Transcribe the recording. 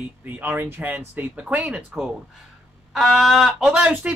The Orange Hand Steve McQueen, it's called. Although Steve